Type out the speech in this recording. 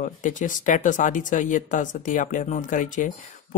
त्याचे स्टॅटस आधीचं इयत्ताचं ते आपल्याला नोंद करायची आहे.